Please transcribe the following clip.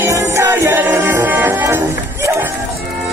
Calle.